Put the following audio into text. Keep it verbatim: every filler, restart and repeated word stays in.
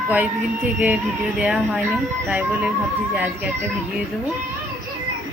কয়েকদিন থেকে ভিডিও দেওয়া হয়নি, তাই বলে ভাবছি যে আজকে একটা ভিডিও দেবো।